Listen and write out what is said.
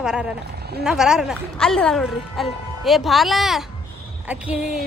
ಬರಾರನ ನಾ ಬರಾರನ. ಅಲ್ಲಿ ಅದ ನೋಡ್ರಿ ಅಲ್ಲಿ. ಏ ಬಾಲ ಆಕಿ.